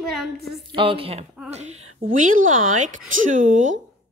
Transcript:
But I'm just saying. Okay. We like to.